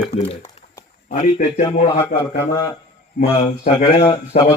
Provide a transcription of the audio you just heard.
घेतलेला आहे आणि त्याच्यामुळे हा कारखाना सगळ्या सभा.